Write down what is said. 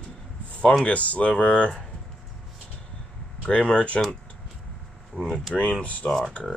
Fungus Sliver, Gray Merchant, and the Dreamstalker.